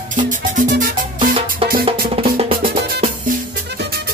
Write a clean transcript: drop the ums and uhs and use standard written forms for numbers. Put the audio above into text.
(no speech)